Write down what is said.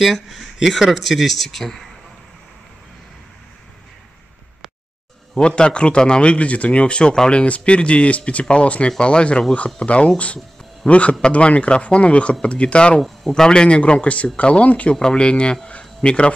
И характеристики. Вот так круто она выглядит. У нее все управление спереди есть, пятиполосный эквалайзер, выход под AUX, выход под два микрофона, выход под гитару, управление громкостью колонки, управление микрофоном.